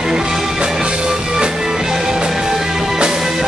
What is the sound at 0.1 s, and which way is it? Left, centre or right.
Music, centre.